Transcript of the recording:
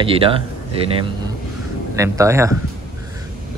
Gì đó thì anh em tới ha.